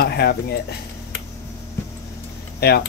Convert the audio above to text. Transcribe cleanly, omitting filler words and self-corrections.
Not having it. Yeah.